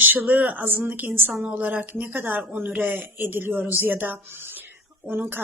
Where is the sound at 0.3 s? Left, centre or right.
Right.